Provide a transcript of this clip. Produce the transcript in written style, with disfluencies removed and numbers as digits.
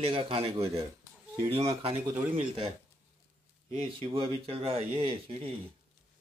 मिलेगा खाने को इधर, सीढ़ियों में खाने को थोड़ी मिलता है। ये शिबू अभी चल रहा है, ये सीढ़ी।